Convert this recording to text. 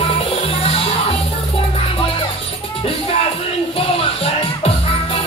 Dikasih info, Mas.